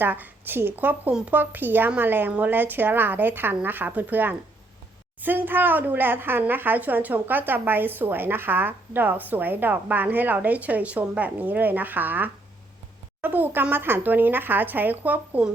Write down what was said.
จะฉีดควบคุมพวกเพลี้ยแมลงมดและเชื้อราได้ทันนะคะเพื่อนๆ ซึ่งถ้าเราดูแลทันนะคะ ชวนชมก็จะใบสวยนะคะ ดอกสวยดอกบานให้เราได้เชยชมแบบนี้เลยนะคะ สบู่กำมะถันตัวนี้นะคะ ใช้ควบคุม